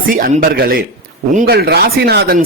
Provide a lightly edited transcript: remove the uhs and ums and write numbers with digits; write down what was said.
அன்பர்களே, உங்கள் ராசிநாதன்.